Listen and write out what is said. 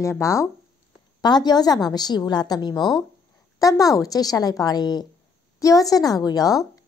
လင်းမောင်ဘာပြောစရာမှမရှိဘူးလားသမီးမို့။တက်မကိုကြိတ်ရှက်လိုက်ပါတယ်။ပြောချင်တာကိုရော။